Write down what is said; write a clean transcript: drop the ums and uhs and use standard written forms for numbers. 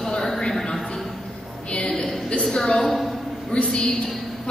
Call her a grammar Nazi. And this girl received